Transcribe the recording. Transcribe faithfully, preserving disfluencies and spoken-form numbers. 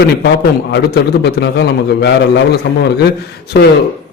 பண்ணி பார்ப்போம். அடுத்தடுத்து பார்த்தீங்கன்னாக்கா நமக்கு வேற லெவலில் சம்பவம் இருக்குது. ஸோ.